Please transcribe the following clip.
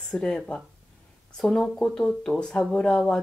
すれば、そのこととサブラは。